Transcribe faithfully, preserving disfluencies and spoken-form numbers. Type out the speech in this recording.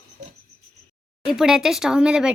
ఇప్పుడైతే స్టవ్ మీద.